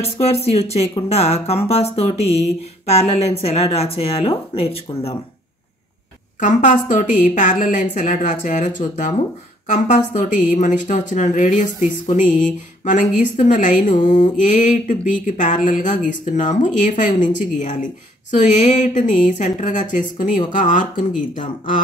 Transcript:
Squares use చేయకుండా compass తోటి parallel lines ఎలా డ్రా చేయాలో నేర్చుకుందాం. కంపాస్ తోటి ప్యారలల్ లైన్స్ ఎలా డ్రా చేయాలో చూద్దాము. కంపాస్ తోటి మన ఇష్టం వచ్చిన రేడియస్ తీసుకుని మనం గీస్తున్న లైను A8 బికి ప్యారలల్గా గీస్తున్నాము. A5 నుంచి గీయాలి. సో A8ని సెంటర్గా చేసుకుని ఒక ఆర్క్ని గీద్దాం. ఆ